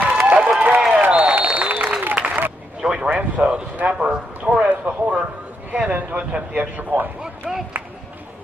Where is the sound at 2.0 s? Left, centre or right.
Right.